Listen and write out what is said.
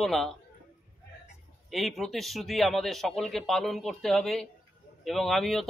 না, এই প্রতিশ্রুতি আমাদের সকলকে পালন করতে হবে এবং আমিও।